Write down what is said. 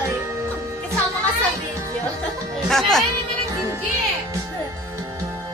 Kasama ka sa video. Kaya naman ang Jinji.